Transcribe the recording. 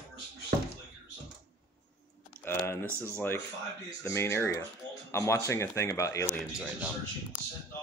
And this is like the main area. I'm watching a thing about aliens right now.